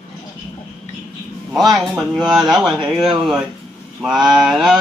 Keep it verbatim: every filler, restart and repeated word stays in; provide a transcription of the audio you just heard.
Món ăn của mình đã hoàn thiện rồi mọi người, mà nó.